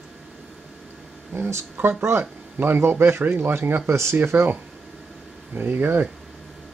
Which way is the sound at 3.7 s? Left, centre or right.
Right.